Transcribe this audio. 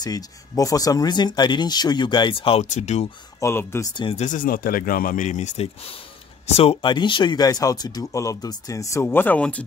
But for some reason, I didn't show you guys how to do all of those things. This is not Telegram, I made a mistake. So I didn't show you guys how to do all of those things. So what I want to